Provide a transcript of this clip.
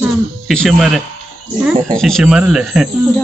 ശിഷ്യന്മാരെ, ശിഷ്യന്മാരല്ലേ?